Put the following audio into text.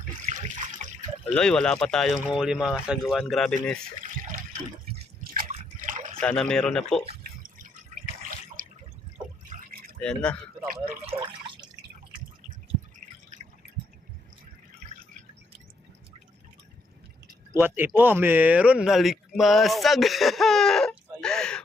Aloy, wala pa tayong huli mga kasagwan. Grabe nis. Sana meron na po. Ayan na. Ito na, mayroon na to. What if? Oh, meron. Nalikmasag. Ayan.